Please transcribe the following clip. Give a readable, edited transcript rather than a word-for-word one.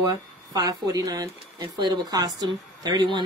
$5.49. Inflatable costume, 31.